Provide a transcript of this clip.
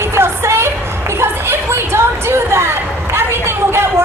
Feel safe, because if we don't do that, everything will get worse.